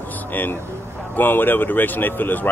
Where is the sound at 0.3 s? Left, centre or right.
Left.